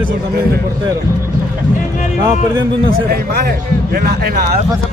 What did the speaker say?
Eso también de portero. Vamos perdiendo 1-0. En la Alfa.